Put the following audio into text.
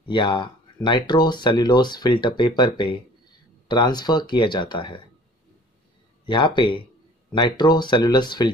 या nitrocellulose filter paper पे transfer किया जाता है। यहाँ पे नाइट्रोसेलुलोज।